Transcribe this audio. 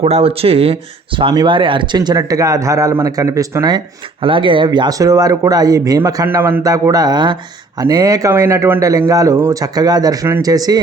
కూడా వచ్చి స్వామివారి అర్చించినట్టుగా ఆధారాలు మనకు కనిపిస్తున్నాయి. అలాగే వ్యాసుల వారు కూడా ఈ భీమఖండం అంతా కూడా అనేకమైనటువంటి లింగాలు చక్కగా దర్శనం చేసి.